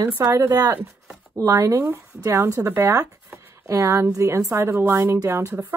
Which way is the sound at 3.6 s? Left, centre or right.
Right.